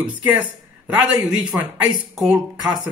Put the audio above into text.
Scarce, rather you reach for an ice-cold Castle.